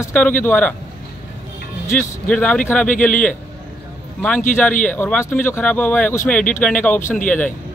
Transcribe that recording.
काश्तकारों के द्वारा जिस गिरदावरी खराबे के लिए मांग की जा रही है और वास्तव में जो खराबा हुआ है उसमें एडिट करने का ऑप्शन दिया जाए।